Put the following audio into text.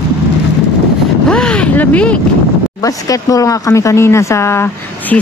Ay, lamig. Basketball nga kami kanina sa.